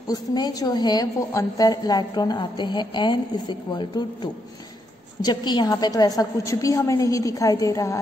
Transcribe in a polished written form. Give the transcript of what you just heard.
उसमें जो है वो अनपेयर इलेक्ट्रॉन आते हैं n is equal to 2, जबकि यहाँ पे तो ऐसा कुछ भी हमें नहीं दिखाई दे रहा।